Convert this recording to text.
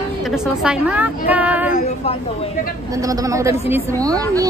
Kita udah selesai makan. Dan teman-teman udah di sini semuanya.